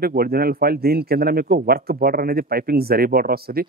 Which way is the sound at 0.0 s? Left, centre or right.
Right.